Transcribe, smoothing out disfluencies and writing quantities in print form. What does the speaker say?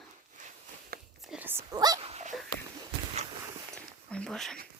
Зараз. Ой. Ой, Боже.